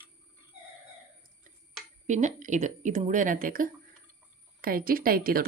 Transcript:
പിന്നെ ഇതും കൂടി അതിനകത്തേക്ക് കയറ്റി ടൈറ്റ് ചെയ്ത് കൊടുക്കും.